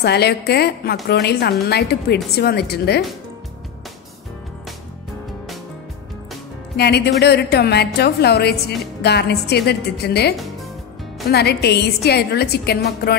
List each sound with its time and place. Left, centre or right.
0.0 s a woman's voice: left
6.8 s a woman's voice: left
10.3 s music: centre
11.2 s a woman's voice: left